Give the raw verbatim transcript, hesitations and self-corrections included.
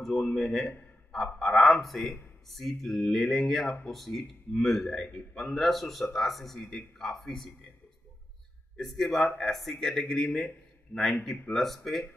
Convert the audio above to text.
Zone में है, आप आराम से सीट ले लेंगे, आपको सीट मिल जाएगी। पंद्रह सौ सतासी सीटें काफ़ी सीटें हैं दोस्तों। इसके बाद S C category में नब्बे प्लस पे।